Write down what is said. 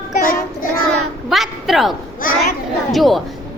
વાત્રક. જુઓ.